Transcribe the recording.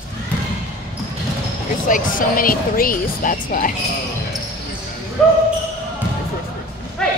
There's like so many threes, that's why.